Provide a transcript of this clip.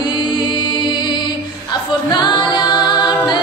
A fornalha.